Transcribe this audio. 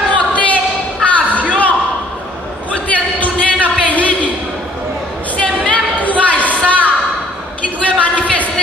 Monter avion pour te tourner dans le pays. C'est même courage ça qui doit manifester.